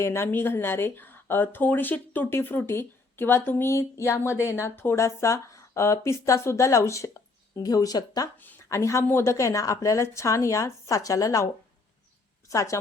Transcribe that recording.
ना मी घालणार आहे थोडीशी तुटी फ्रुटी किंवा तुम्ही यामध्ये ना थोडासा पिस्तासुद्धा घेऊ शकता. आणि हा मोदक आहे ना आपल्याला छान या साच्याला.